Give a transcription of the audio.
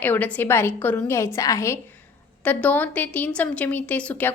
एवढंच हे बारीक करून घ्यायचं आहे. तर 2 ते 3 चमचे मी ते सुक्या.